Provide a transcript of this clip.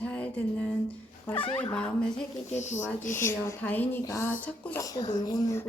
잘 듣는 것을 마음에 새기게 도와주세요. 다인이가 자꾸자꾸 놀고 놀고.